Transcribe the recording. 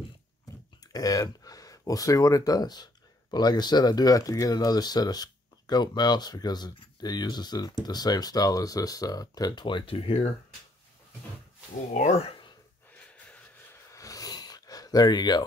And we'll see what it does. But like I said, I do have to get another set of scope mounts because it uses the same style as this 10/22 here. Or, there you go.